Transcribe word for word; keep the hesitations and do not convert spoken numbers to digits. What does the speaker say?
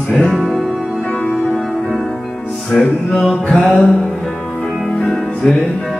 千の風。